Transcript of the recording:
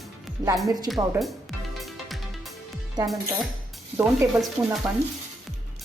लाल मिरची पावडर, त्यानंतर 2 टेबलस्पून आपण.